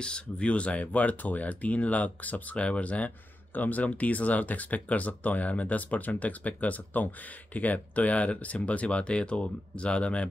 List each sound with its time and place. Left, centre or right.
0.0 s speech: left